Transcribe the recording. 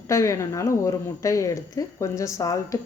முட்டை வேணும்னாலும் ஒரு முட்டையை எடுத்து கொஞ்சம் சால்ட்டு.